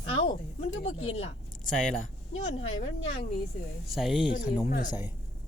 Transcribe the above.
เอ้า มันก็บ่กินล่ะ ใส่ล่ะ โยนให้มันย่างหนีเสย ใส่ขนมอยู่ใส่